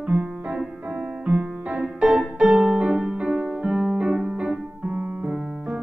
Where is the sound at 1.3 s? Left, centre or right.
Right.